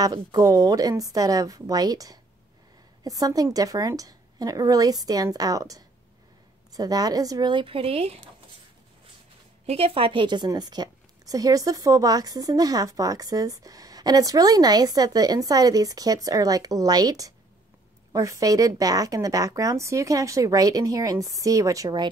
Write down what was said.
Have gold instead of white. It's something different and it really stands out. So that is really pretty. You get 5 pages in this kit. So here's the full boxes and the half boxes. And it's really nice that the inside of these kits are like light or faded back in the background, so you can actually write in here and see what you're writing.